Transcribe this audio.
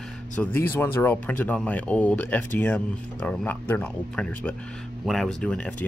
So these ones are all printed on my old FDM, or not, they're not old printers, but when I was doing FDM.